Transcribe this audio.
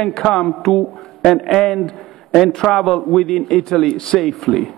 Come to an end and travel within Italy safely.